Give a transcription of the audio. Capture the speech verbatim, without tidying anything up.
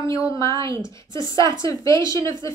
Your mind, to set a vision of the